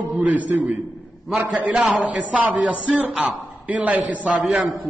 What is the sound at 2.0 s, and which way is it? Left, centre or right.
A man's voice, centre.